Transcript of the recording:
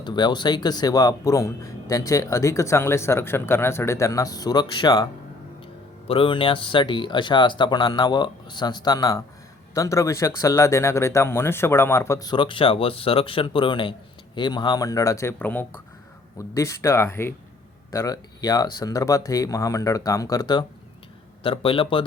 व्यावसायिक सेवा पुरवून त्यांचे अधिक चांगले संरक्षण करण्यासाठी त्यांना सुरक्षा पुरविण्यासाठी अशा आस्थापनांना व संस्थांना तंत्रविषयक सल्ला देण्याकरिता मनुष्यबळामार्फत सुरक्षा व संरक्षण पुरविणे हे महामंडळाचे प्रमुख उद्दिष्ट आहे. तर या संदर्भात हे महामंडळ काम करतं. तर पहिलं पद.